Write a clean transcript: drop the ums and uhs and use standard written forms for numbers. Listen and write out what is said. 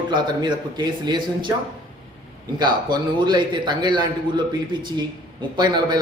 అతని మీద కేసులు వేసి ఉంచాం. ఇంకా కొన్ని ఊర్లో అయితే తంగెళ్ళ లాంటి ఊర్లో పిలిపించి 30-40